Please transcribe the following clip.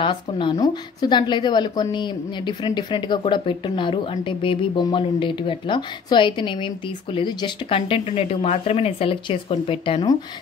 రాసుకున్నాను. సో దాంట్లో అయితే వాళ్ళు కొన్ని డిఫరెంట్ డిఫరెంట్గా కూడా పెట్టున్నారు, అంటే బేబీ బొమ్మలు ఉండేటివి అట్లా. సో అయితే నేనేం తీసుకోలేదు, జస్ట్ కంటెంట్ ఉండేటివి మాత్రమే నేను సెలెక్ట్ చేసుకొని పెట్టాను.